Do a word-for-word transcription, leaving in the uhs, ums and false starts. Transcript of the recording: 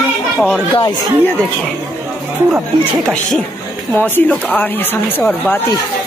और गाइस ये देखिए पूरा पीछे का सीन, मौसी लोग आ रही हैं सामने से और बाती।